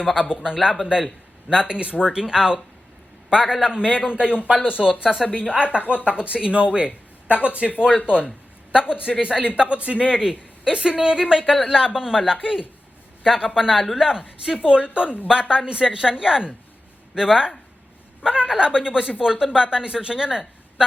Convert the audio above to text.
Makabook ng laban dahil nothing is working out. Para lang meron kayong palusot, sasabihin nyo, ah, takot, takot si Inoue, takot si Fulton, takot si Riz Alim, takot si Nery. Eh si Nery may kalabang malaki. Kakapanalo lang. Si Fulton, bata ni Sir Sean yan. 'Di ba? Makakalaban nyo ba si Fulton, bata ni Sir Sean yan?